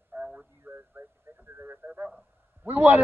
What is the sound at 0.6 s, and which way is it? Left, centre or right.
Radio, right.